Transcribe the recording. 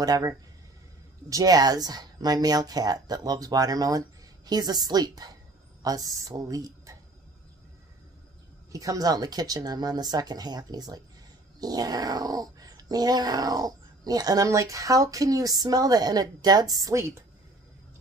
Whatever. Jazz, my male cat that loves watermelon, he's asleep. Asleep. He comes out in the kitchen, I'm on the second half, and he's like, meow, meow, meow. And I'm like, how can you smell that in a dead sleep?